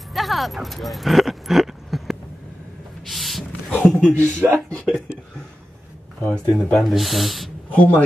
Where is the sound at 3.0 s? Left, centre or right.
Centre.